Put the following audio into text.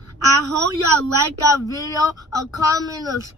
I hope y'all like our video, a comment,